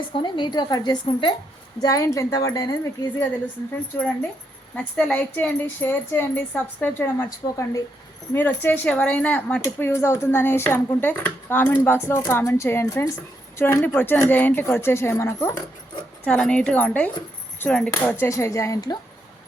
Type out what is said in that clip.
చేసుకొని నీట్గా కట్ చేసుకుంటే జాయింట్లు ఎంత పడ్డాయి అనేది మీకు ఈజీగా తెలుస్తుంది ఫ్రెండ్స్. చూడండి, నచ్చితే లైక్ చేయండి, షేర్ చేయండి, సబ్స్క్రైబ్ చేయడం మర్చిపోకండి. మీరు వచ్చేసి ఎవరైనా మా టిప్ యూజ్ అవుతుంది అనేసి అనుకుంటే కామెంట్ బాక్స్లో కామెంట్ చేయండి ఫ్రెండ్స్. చూడండి, ఇప్పుడు వచ్చిన జాయింట్లు ఇక్కడ వచ్చేసాయి మనకు, చాలా నీట్గా ఉంటాయి. చూడండి, ఇక్కడ వచ్చేసాయి జాయింట్లు.